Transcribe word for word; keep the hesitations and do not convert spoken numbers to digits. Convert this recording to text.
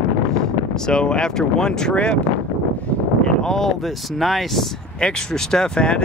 So after one trip and all this nice extra stuff added,